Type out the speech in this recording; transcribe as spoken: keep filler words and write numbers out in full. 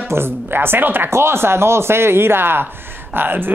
Pues hacer otra cosa, no sé, ir a, a